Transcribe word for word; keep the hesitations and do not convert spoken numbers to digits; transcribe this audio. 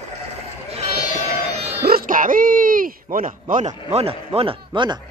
Scabby! Mona, Mona, Mona, Mona, Mona.